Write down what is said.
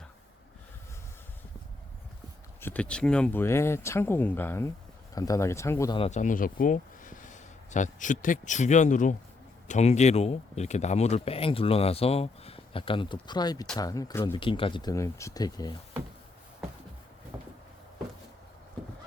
주택 측면부에 창고 공간, 간단하게 창고도 하나 짜놓으셨고, 자, 주택 주변으로 경계로 이렇게 나무를 뺑 둘러놔서 약간은 또 프라이빗한 그런 느낌까지 드는 주택이에요.